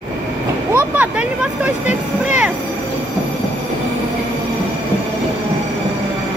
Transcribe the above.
Опа, Дальневосточный экспресс!